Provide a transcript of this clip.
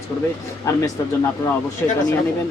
করবে। আর মেস্তার জন্য আপনারা অবশ্যই এটা নিয়ে নেবেন।